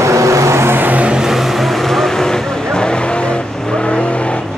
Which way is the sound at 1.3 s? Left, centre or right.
Centre.